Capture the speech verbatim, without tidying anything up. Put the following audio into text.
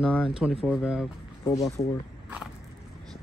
Nine, twenty-four valve, four by four.